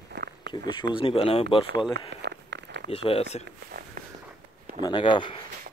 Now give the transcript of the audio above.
क्योंकि शूज़ नहीं पहने हुए बर्फ़ वाले, इस वजह से मैंने कहा।